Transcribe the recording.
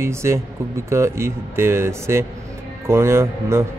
30 кубика и 90 коня на.